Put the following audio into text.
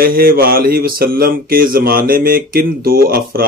अलैहि वसल्लम के ज़माने में किन दो अफराद।